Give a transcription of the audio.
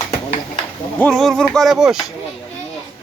Vur vur vur, kale boş.